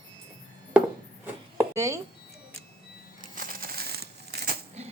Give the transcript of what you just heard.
দেই।